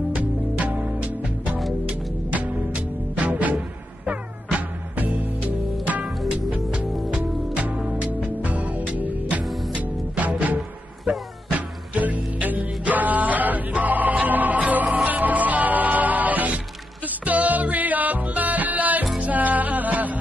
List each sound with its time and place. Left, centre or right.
0.1 s music: right
7.7 s music: right